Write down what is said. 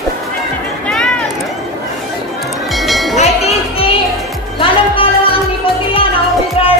ITC, lalong-lalo ang Nicosia na officer.